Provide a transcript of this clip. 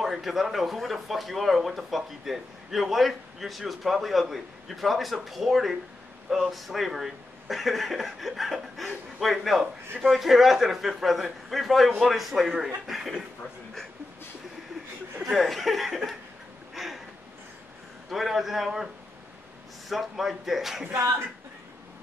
Because I don't know who the fuck you are or what the fuck you did. Your wife, she was probably ugly. You probably supported slavery. Wait, no. You probably came after the fifth president, but you probably wanted slavery. President. Okay. Dwight Eisenhower, suck my dick. Stop.